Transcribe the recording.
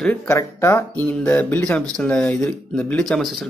கரெக்டாக இந்த build chamber சிஸ்டமில் இது இந்த build chamber system.